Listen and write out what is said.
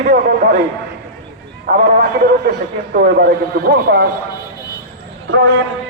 দ্বিতীয় গোলধারী আবার রাকিবের উদ্দেশ্যে, কিন্তু এবারে কিন্তু ভুল pass, throw in.